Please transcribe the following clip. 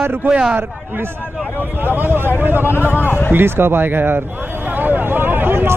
रुको यार, police police कब आएगा यार?